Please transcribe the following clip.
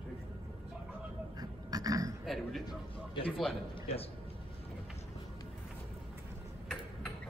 Eddie, would you? Keith Lennon. Yes.